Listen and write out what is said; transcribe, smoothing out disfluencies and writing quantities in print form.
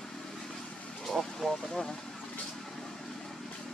អស់មកទៅណា។